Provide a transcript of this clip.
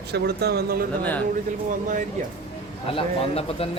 രക്ഷപ്പെടുത്താം എന്നുള്ളൊരു ധാരണയോട് ചിലപ്പോൾ വന്നായിരിക്കാം. അല്ല, വന്നപ്പോ തന്നെ.